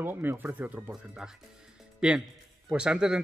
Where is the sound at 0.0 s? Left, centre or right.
Centre.